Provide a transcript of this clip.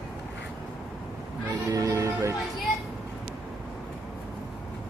Baik, baik.